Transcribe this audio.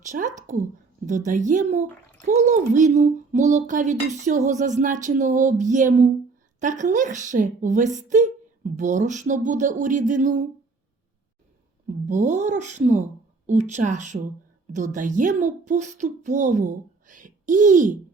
Спочатку додаємо половину молока від усього зазначеного об'єму. Так легше ввести борошно буде у рідину. Борошно у чашу додаємо поступово і